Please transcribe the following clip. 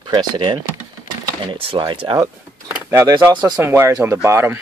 Press it in and it slides out. Now there's also some wires on the bottom.